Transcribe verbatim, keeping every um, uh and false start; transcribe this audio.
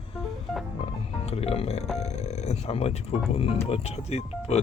어, 그리고 나머지 부분 뭐 차디 뭐.